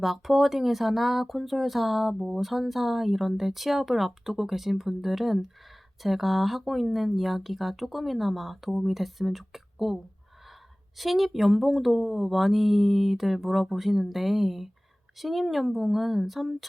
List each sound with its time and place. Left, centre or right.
0.0 s speech: centre